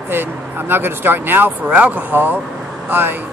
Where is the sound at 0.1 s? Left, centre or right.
Right.